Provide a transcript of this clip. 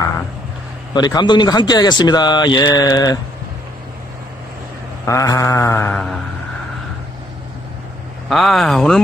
우리 감독님과 함께 하겠습니다. 예. 아하. 아, 오늘.